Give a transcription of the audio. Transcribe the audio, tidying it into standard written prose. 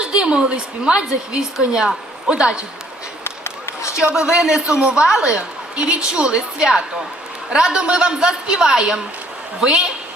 Завжди могли спіймати за хвіст коня. Удачі! Щоби ви не сумували і відчули свято, радо ми вам заспіваємо. Ви.